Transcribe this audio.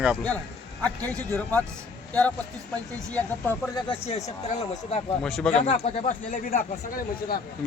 आपलं. गेला 8805133585. एकदा परत एकदा शेतकऱ्यांना म्हशी दाखवा. म्हशी बघा. या दाखवा, त्या बसलेल्या बी दाखवा, सगळे म्हशी दाखवा.